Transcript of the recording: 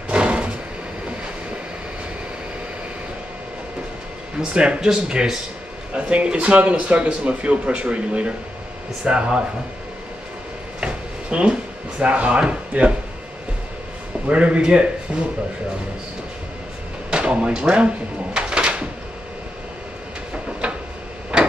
I'm gonna stand just in case. I think it's not going to start because of my fuel pressure regulator. It's that high, huh? Hmm? It's that high? Yeah. Where did we get fuel pressure on this? Oh, my ground came off.